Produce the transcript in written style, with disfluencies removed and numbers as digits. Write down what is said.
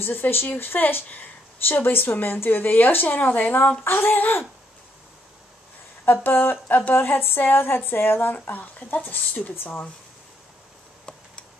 A fishy fish. She'll be swimming through the ocean all day long, all day long. A boat had sailed on. Oh, God, that's a stupid song.